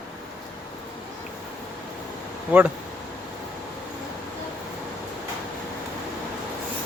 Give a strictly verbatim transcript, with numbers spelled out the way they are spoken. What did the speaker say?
वड.